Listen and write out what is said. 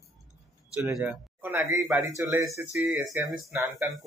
চলে যা। এখন আগেই বাড়ি চলে এসেছি, এসে আমি স্নান টান।